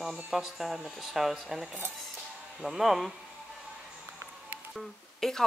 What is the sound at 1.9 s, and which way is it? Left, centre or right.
Music, centre.